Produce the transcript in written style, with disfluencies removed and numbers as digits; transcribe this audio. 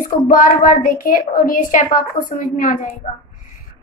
इसको बार बार देखें और ये स्टेप आपको समझ में आ जाएगा।